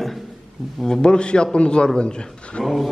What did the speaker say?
Barış yapmamız var bence.